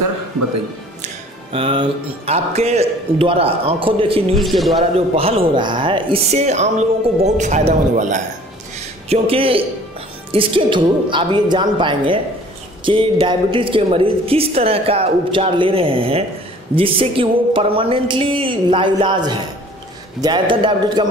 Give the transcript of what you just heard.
Sir बताइए। आपके द्वारा आंखों देखी न्यूज़ के द्वारा जो पहल हो रहा है, इससे आम लोगों को बहुत फ़ायदा होने वाला है, क्योंकि इसके थ्रू आप ये जान पाएंगे कि डायबिटीज़ के मरीज़ किस तरह का उपचार ले रहे हैं, जिससे कि वो परमानेंटली लाइलाज है। ज़्यादातर डायबिटीज़ का।